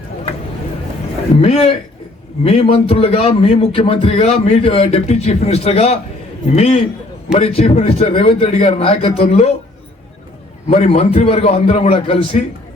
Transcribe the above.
మీ మంత్రులుగా, మీ ముఖ్యమంత్రిగా, మీ deputy chief మినిస్టర్గా, మీ మరి చీఫ్ మినిస్టర్ రేవంత్ రెడ్డి గారి నాయకత్వంలో మరి మంత్రివర్గం అందరం కూడా కలిసి.